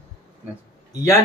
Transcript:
या।